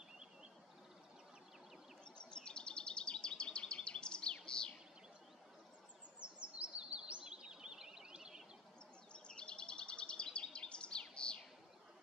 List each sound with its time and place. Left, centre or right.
2.3 s bird vocalization: left
6.1 s bird vocalization: right
9.1 s bird vocalization: left